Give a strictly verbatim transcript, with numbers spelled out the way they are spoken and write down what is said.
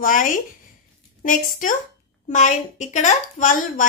Y next mine ఇక్కడ twelve.